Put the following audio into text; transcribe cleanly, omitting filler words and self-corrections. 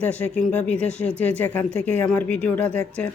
দেশে কিংবা বিদেশে যে যেখান থেকেই আমার ভিডিওটা দেখছেন।